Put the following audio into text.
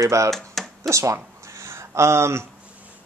About this one.